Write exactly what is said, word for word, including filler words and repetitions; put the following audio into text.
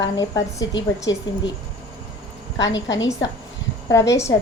అనే పరిస్థితి వచ్చేసింది. కానీ కనీసం ప్రవేశ.